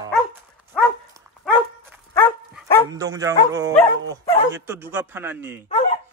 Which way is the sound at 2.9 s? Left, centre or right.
Centre.